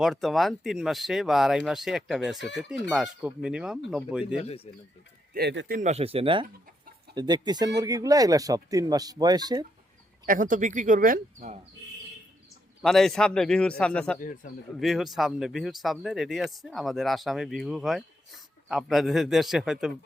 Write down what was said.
বর্তমান 3 মাসে বা 2.5 মাসে একটা ব্যাচ হতে, 3 মাস খুব মিনিমাম 90 দিন। এটা 3 মাস হয়েছে না? দেখতেছেন মুরগিগুলো, এগুলা সব 3 মাস বয়সে। এখন তো বিক্রি করবেন, মানে এই সামনে বিহুর সামনে, বিহুর সামনে রেডি আছে। আমাদের আসামে বিহু হয়, আপনাদের দেশে হয়তো।